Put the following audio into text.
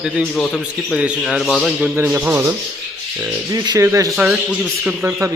Dediğim gibi otobüs gitmediği için Erbaa'dan gönderim yapamadım. Büyük şehirde yaşasaydık bu gibi sıkıntıları tabii.